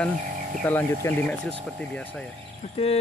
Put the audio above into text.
Kita lanjutkan di Metsil seperti biasa ya. Oke,